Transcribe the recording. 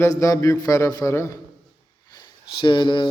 Biraz daha büyük ferah ferah. Şöyle.